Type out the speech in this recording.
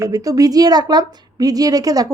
তো ভিজিয়ে রাখলাম, ভিজিয়ে রেখে দেখো।